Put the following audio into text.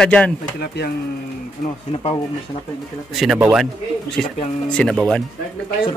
Dyan. May tilapiyang ano, sinapaw, may sinapay, may tilapiyang. Sinabawan? May tilapiyang Sinabawan?